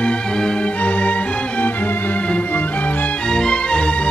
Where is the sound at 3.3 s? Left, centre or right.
Left.